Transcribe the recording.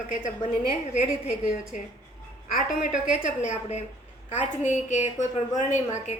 Ketchup બનીને ready થઈ ગયો છે. આ ટોમેટો કેચઅપને આપણે કાચની કે કોઈ પણ બરણીમાં કે